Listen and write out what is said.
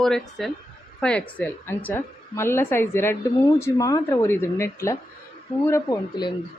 4XL, 5XL ಅಂಚ ಮಲ್ಲ size ರಡ್ಡ್ ಮೂಜಿ ಮಾತ್ರ ಒರಿದು ನೆಟ್ಲ ಪೂರ ಪೋಂತುಲೆ. ಉಂದು.